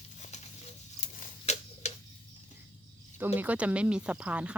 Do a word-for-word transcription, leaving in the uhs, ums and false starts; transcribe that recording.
ตรงนี้ก็จะไม่มีสะพาน